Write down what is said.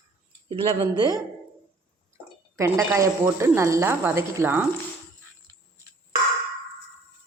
இதில் வந்து வெண்டைக்காயை போட்டு நல்லா வதக்கிக்கலாம்.